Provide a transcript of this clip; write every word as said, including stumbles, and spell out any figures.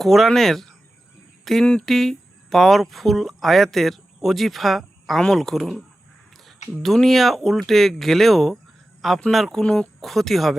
কোরআনের তিনটি পাওয়ারফুল আয়াতের ওজিফা আমল করুন, দুনিয়া উল্টে গেলেও আপনার কোনো ক্ষতি হবে।